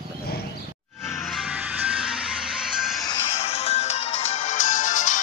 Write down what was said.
धन्यवाद।